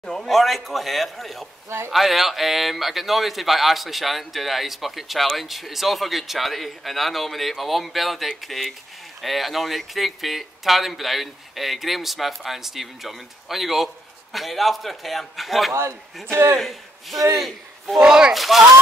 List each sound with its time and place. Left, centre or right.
0.0 s speech: centre
15.7 s speech: right
16.3 s a man's voice: right
16.5 s a man's voice: centre
17.9 s speech: centre
18.3 s speech: centre